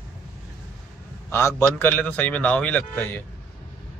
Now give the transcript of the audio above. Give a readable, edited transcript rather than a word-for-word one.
आँख बंद कर ले तो सही में नाव ही लगता है ये।